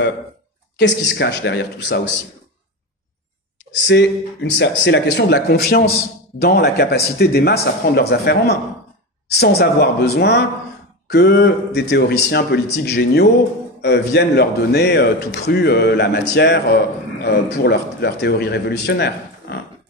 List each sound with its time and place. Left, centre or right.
0.7 s a man's voice: left
3.8 s a man's voice: left